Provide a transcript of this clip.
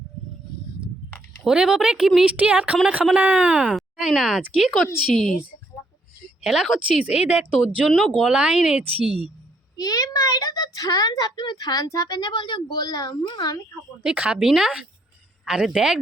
ওরে বাপরে, কি মিষ্টি! আর খাবো না, খাবো না। তাই না, আজ কি করছিস? খেলা করছিস? এই দেখ, তোর জন্য গলা এনেছি। এ মা, এটা তো থামস আপ। তুমি থামস আপ এনে বলছো গোলা। আমি খাবো না। তুই খাবি না? আরে দেখ।